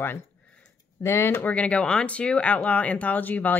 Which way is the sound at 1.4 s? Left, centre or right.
Left.